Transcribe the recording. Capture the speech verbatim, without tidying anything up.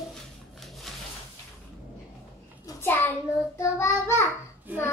জানো তো বাবা।